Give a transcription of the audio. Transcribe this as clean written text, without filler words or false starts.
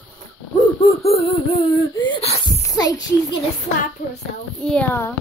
Like she's gonna slap herself. Yeah.